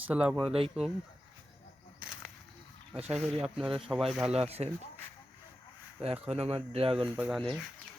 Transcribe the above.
আসসালামু আলাইকুম। আশা করি আপনারা সবাই ভালো আছেন। তো এখন আমার ড্রাগন বাগানে।